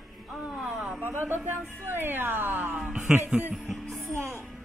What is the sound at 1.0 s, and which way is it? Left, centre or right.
A woman's voice, right.